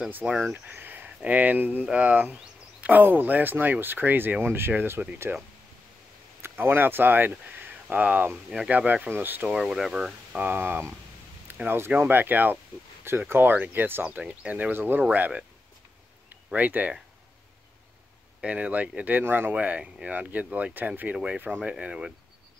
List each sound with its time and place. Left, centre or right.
0.4 s speech: right
5.3 s speech: centre
6.4 s speech: right
9.5 s speech: centre
10.4 s speech: right
14.0 s speech: centre
16.5 s speech: right
18.4 s speech: centre
19.5 s speech: centre